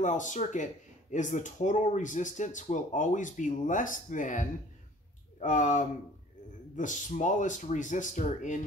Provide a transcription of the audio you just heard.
Circuit is the total resistance will always be less than the smallest resistor in